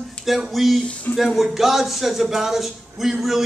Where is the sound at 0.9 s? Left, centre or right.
Left.